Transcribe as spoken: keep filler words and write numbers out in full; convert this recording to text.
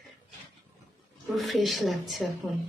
পুরো ফ্রেশ লাগছে এখন।